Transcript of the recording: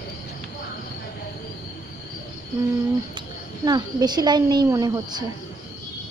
না, বেশি লাইন নেই মনে হচ্ছে।